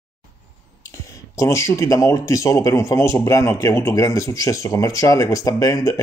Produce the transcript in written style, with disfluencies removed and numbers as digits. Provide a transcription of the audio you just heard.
Conosciuti da molti solo per un famoso brano che ha avuto grande successo commerciale, questa band è